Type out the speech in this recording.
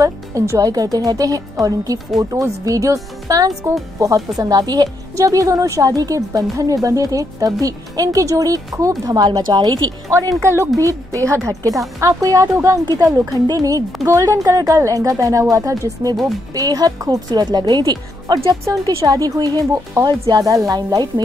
पर एंजॉय करते रहते हैं और इनकी photos, videos fans को बहुत पसंद आती है। जब ये दोनों शादी के बंधन में बंधे थे तब भी इनकी जोड़ी खूब धमाल मचा रही थी और इनका लुक भी बेहद हटके था। आपको याद होगा अंकिता लोखंडे ने गोल्डन कलर का लहंगा पहना हुआ था जिसमें वो बेहद खूबसूरत लग रही थी और जब से उनकी शादी हुई है वो और ज्यादा लाइमलाइट में।